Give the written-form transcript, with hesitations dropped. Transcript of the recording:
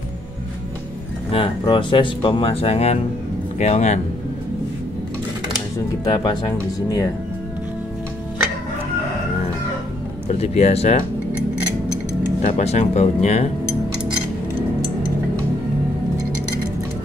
Nah, proses pemasangan keongan langsung kita pasang di sini ya. Nah, seperti biasa kita pasang bautnya.